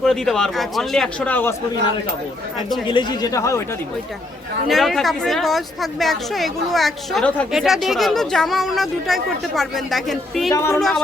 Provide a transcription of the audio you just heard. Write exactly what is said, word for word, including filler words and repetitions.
করে দিতে পারবো। অনলি একশো টাকা গজ পড়বে ইনারের কাপড়, একদম গিলেজি যেটা হয় ওইটা দিব। ওইটা ইনারের কাপড়ের গজ থাকবে একশো, এগুলো একশো। এটাও থাকতেছে এটা দিয়ে কিন্তু জামা ওড়না দুটাই করতে পারবেন। দেখেন প্রিন্ট গুলো।